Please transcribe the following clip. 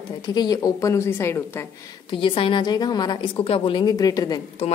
है, ठीक है, ये ओपन उसी साइड होता है, तो ये साइन आ जाएगा हमारा, इसको क्या बोलेंगे, ग्रेटर देन। तो।